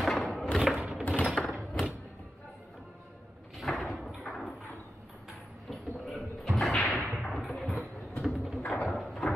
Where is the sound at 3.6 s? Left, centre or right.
Centre.